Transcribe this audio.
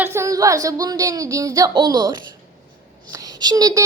Haritanız varsa bunu denediğinizde olur. Şimdi.